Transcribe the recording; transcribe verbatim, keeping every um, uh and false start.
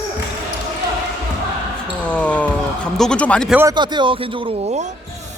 자, 감독은 좀 많이 배워야 할 것 같아요, 개인적으로.